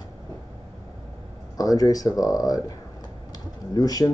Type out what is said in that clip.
Andre Savard. Lucien.